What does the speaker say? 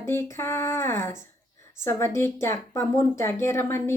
ดีค่ะ สวัสดีจากป้ามนจากเยอรมนี